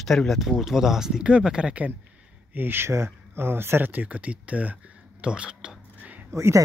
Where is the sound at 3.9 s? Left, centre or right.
Right.